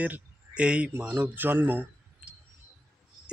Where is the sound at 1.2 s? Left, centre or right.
Right.